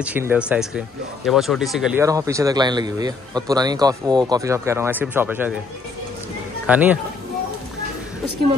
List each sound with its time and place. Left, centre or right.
0.0 s speech: centre
6.6 s speech: centre